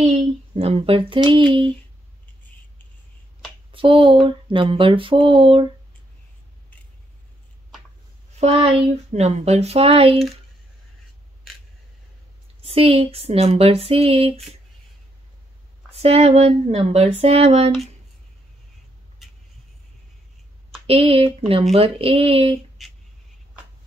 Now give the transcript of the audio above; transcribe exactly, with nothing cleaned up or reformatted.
Number three, four, number four, five, number five, six, number six, seven, number seven, eight, number eight.